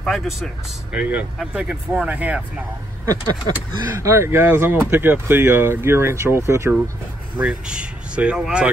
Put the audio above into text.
5 to 6. There you go. I'm thinking 4.5 now. All right, guys, I'm going to pick up the GearWrench oil filter wrench set.